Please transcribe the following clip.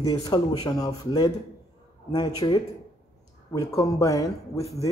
The solution of lead nitrate will combine with the